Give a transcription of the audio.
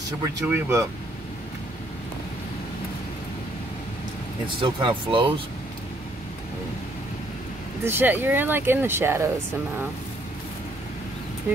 Super chewy, but it still kind of flows. You're in the shadows somehow.